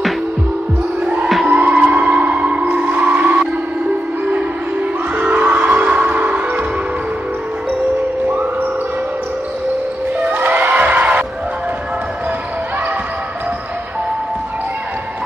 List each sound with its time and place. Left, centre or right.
1.0 s music: right
5.1 s music: right
10.2 s music: right